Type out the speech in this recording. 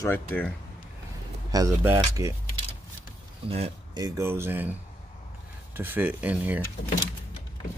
Right there has a basket that it goes in to fit in here.